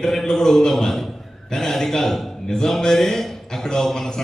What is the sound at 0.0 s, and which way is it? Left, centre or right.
A man's voice, centre.